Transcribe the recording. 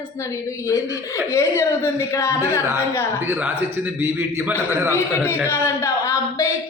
చేస్తున్నాడు వీడు, ఏంది ఏం జరుగుతుంది ఇక్కడ అన్నది అర్థం కాల. ఇంటికి రాసిచ్చింది బీబీటీ, మళ్ళీ అతనే రాసుకొని BBT వచ్చాడు. కాదంట ఆ అబ్బాయికి.